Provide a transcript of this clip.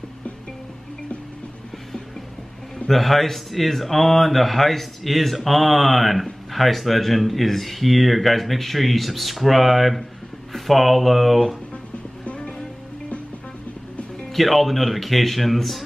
The heist is on. The heist is on. Heist Legend is here. Guys, make sure you subscribe, follow, get all the notifications.